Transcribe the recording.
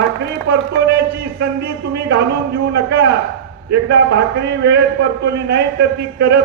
भाकरी परतवण्याची संधी तुम्ही घालून देऊ नका. एकदा भाकरी वेळेत परतवली नाही तर ती करत.